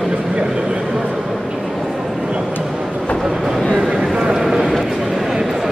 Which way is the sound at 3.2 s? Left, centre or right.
Centre.